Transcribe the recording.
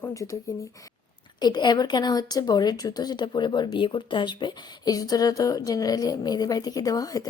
জুতো কিনি। এটা এবার কেনা হচ্ছে বরের জুতো, যেটা পরে বর বিয়ে করতে আসবে। এই জুতোটা তো জেনারেলি মেয়েদের বাড়ি থেকে দেওয়া হয়।